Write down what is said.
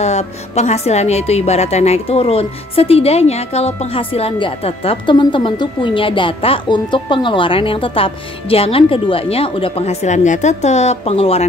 Penghasilannya itu ibaratnya naik turun. Setidaknya kalau penghasilan nggak tetap, teman-teman tuh punya data untuk pengeluaran yang tetap. Jangan keduanya udah penghasilan nggak tetap, pengeluaran.